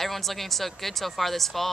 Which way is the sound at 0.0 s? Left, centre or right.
Centre.